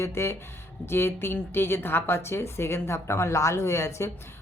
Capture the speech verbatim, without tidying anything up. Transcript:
যে তিনটে যে ধাপ আছে, সেকেন্ড ধাপটা আমার লাল হয়ে আছে।